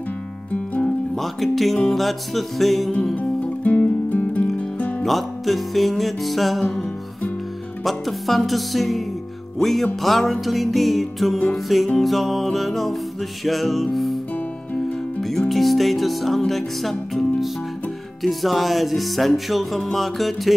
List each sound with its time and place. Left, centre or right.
1.1 s music: centre
3.2 s music: left
5.0 s music: centre
15.2 s music: centre